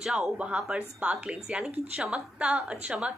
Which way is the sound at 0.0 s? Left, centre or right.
Centre.